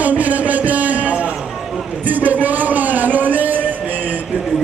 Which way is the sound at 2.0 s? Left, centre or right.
Right.